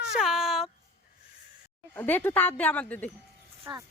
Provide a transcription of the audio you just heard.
সাপ। দে একটু তার দে আমাদের দেখি।